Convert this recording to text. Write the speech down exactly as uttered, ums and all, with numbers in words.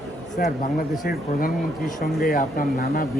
Sir, বাংলাদেশের প্রধানমন্ত্রীর সঙ্গে আপনার নানা।